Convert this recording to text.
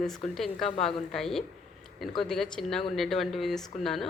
తీసుకుంటే ఇంకా బాగుంటాయి. నేను కొద్దిగా చిన్నగా ఉండేటువంటివి తీసుకున్నాను.